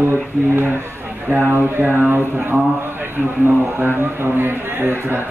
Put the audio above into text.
ជាចៅចៅទាំងអស់នៅក្នុងឱកាសនេះក៏មានសេចក្តី។